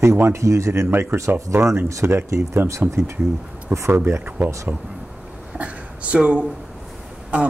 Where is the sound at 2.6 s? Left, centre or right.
Right.